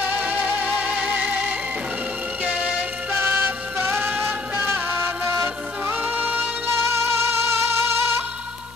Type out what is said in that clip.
Chesta sfatta sola.